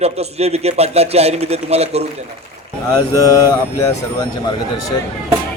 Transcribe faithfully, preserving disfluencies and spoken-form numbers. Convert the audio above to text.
Doctor Sujay Vikhe पाटलाची आहे आणि मी ते तुम्हाला करून देणार. आज अ, आपल्या सर्वांचे मार्गदर्शक.